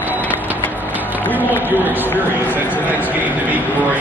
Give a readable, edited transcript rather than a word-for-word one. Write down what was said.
We want your experience at tonight's game to be great.